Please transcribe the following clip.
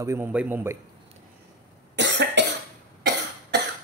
Navi Mumbai, Mumbai.